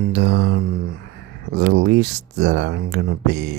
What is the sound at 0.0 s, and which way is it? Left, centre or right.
Mantra, right.